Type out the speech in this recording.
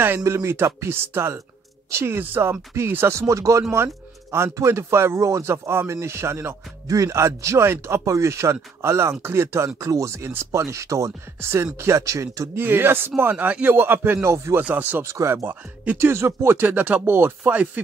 9mm pistol. Cheese and peace, a smudge gun, man, and 25 rounds of ammunition, you know, during a joint operation along Clayton Close in Spanish Town, St. Catherine today. Yes, man, and here what happened now, viewers and subscribers. It is reported that about 5:50.